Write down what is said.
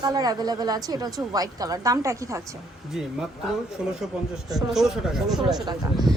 Colour available আছে, এটা হচ্ছে হোয়াইট কালার। দামটা কি থাকছে? জি, মাত্র 1650 টাকা, 1600 টাকা। 1600 টাকা।